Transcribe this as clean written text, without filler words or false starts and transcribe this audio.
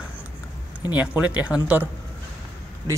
ini ya, kulit ya, lentur. Di